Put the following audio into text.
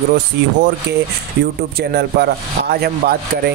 Agro Sehore के YouTube channel पर। आज हम बात करेंगे।